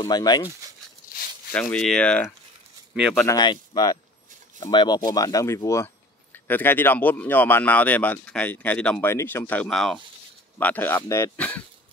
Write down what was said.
មិញមិញអញ្ចឹងវាមានប៉ុណ្្នឹងហើយបាទដើម្បីបងប្អូនបានដឹងពីព្រោះទៅថ្ងៃទី19ខ្ញុំអត់បានមកទេបាទថ្ងៃទី18នេះខ្ញុំត្រូវមកបាទត្រូវ update។